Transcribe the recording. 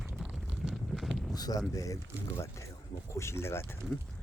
우수한 배인 것 같아요. 뭐 고실내 같은.